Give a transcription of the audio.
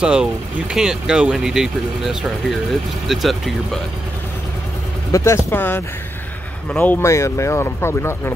So you can't go any deeper than this right here. It's up to your butt. But that's fine. I'm an old man now, and I'm probably not going to